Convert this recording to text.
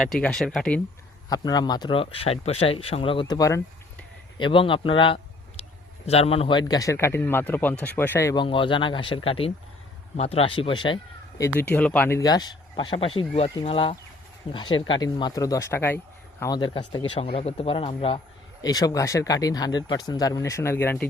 চারটি ঘাসের কাটিন আপনারা মাত্র 60 পয়সায় সংগ্রহ করতে পারেন এবং আপনারা জার্মান হোয়াইট ঘাসের কাটিন মাত্র 50 পয়সায় এবং অজানা ঘাসের কাটিন মাত্র 80 পয়সায়। এই দুইটি হলো পানির ঘাস। পাশাপাশি গুয়াতেমালা ঘাসের কাটিন মাত্র 10 টাকায় আমাদের কাছ থেকে সংগ্রহ করতে পারেন। আমরা এইসব ঘাসের কাটিন 100% জার্মিনেশনের গ্যারান্টি।